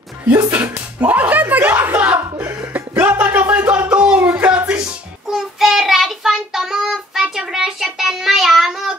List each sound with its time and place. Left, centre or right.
0.3 s speech: right
0.7 s slap: right
1.7 s a sound: right
2.7 s music: right
4.3 s a sound: right
5.3 s child singing: centre